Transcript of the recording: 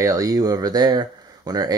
ALU over there. When our